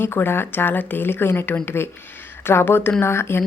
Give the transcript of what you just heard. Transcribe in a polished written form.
కూడా చాలా తేలికైనటువంటివే. రాబోతున్న.